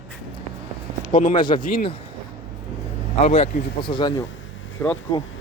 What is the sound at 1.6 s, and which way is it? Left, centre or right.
Speech, left.